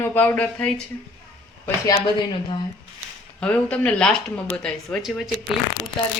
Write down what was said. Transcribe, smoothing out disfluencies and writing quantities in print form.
Powder થાય છે, પછી આ બધાયનો થાય. હવે હું તમને લાસ્ટમાં બતાવીશ. વચ્ચે વચ્ચે ક્લિપ ઉતારવી.